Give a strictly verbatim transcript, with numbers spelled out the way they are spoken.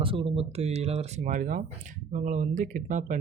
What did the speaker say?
அரச குடும்பத்து இளவரசி மாதிரி தான். இவங்களை வந்து கிட்னாப்.